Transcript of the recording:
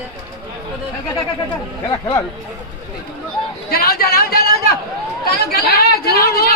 খেলা খেলা। চালাও চালাও চালাও। চালাও।